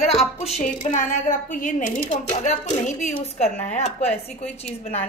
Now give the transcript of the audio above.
अगर आपको शेक बनाना है, अगर आपको ये नहीं, अगर आपको नहीं भी यूज़ करना है, आपको ऐसी कोई चीज़ बनानी।